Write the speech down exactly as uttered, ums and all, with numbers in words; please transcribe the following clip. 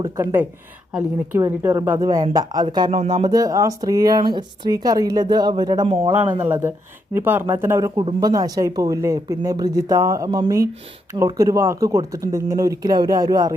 കൊടുക്കണ്ടേ അലീനയ്ക്ക് വേണ്ടിയിട്ട് പറയുമ്പോൾ അത് വേണ്ട. അത് കാരണം ഒന്നാമത് ആ സ്ത്രീയാണ്, സ്ത്രീക്ക് അറിയില്ലത് അവരുടെ മോളാണെന്നുള്ളത്. ഇനി പറഞ്ഞാൽ തന്നെ അവരുടെ കുടുംബം നാശമായി പോവില്ലേ. പിന്നെ ബ്രിജിത്ത മമ്മി അവർക്കൊരു വാക്ക് കൊടുത്തിട്ടുണ്ട്, ഇങ്ങനെ ഒരിക്കലും അവരാരും അറി.